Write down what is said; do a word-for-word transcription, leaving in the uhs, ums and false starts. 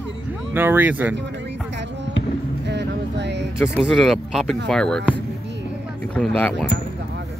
No reason. You want to reschedule? And I was like, Just listen to the popping fireworks, including that one.